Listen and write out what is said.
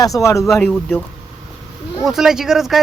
असं वाढीव उद्योग उचलायची गरज काय?